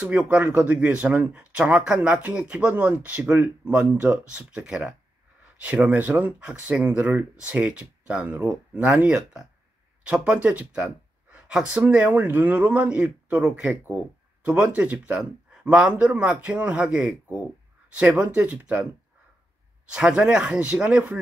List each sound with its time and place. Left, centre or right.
0.0 s speech: centre
11.8 s a man's voice: right
19.9 s speech: centre